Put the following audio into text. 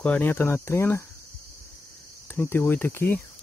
40 na trena, 38 aqui.